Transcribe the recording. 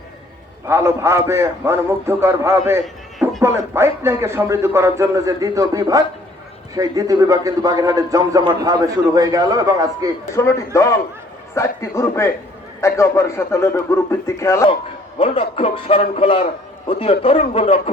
ভালোভাবে মনোমুগ্ধকর ভাবে ফুটবলের পাইপলাইনকে সমৃদ্ধ করার জন্য যে দ্বিতীয় বিভাগ, সেই দ্বিতীয় বিভাগ কিন্তু বাগেরহাটে জমজমাট ভাবে শুরু হয়ে গেল এবং আজকে 16টি দল 4টি গ্রুপে একে অপরের সাথে লড়বে গ্রুপ ভিত্তিক খেলা। গোলরক্ষক শরণখোলার উদীয় তরুণ গোলরক্ষক।